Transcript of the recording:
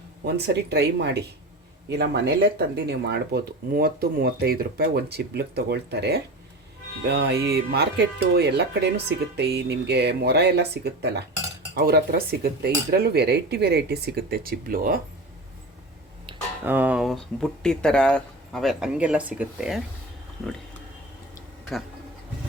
ಒಂದು ಸರಿ ಟ್ರೈ ಮಾಡಿ, ಇಲ್ಲ ಮನೆಯಲ್ಲೇ ತಂದು ನೀವು ಮಾಡ್ಬೋದು. 30-35 ರೂಪಾಯಿ ಒಂದು ಚಿಬ್ಲಿಗೆ ತೊಗೊಳ್ತಾರೆ. ಈ ಮಾರ್ಕೆಟು ಎಲ್ಲ ಕಡೆಯೂ ಸಿಗುತ್ತೆ. ಈ ನಿಮಗೆ ಮೊರ ಎಲ್ಲ ಸಿಗುತ್ತಲ್ಲ, ಅವ್ರ ಹತ್ರ ಸಿಗುತ್ತೆ. ಇದರಲ್ಲೂ ವೆರೈಟಿ ವೆರೈಟಿ ಸಿಗುತ್ತೆ ಚಿಬ್ಲು. ಬುಟ್ಟಿ ಥರ ಅವೇ ಹಂಗೆಲ್ಲ ಸಿಗುತ್ತೆ ನೋಡಿ.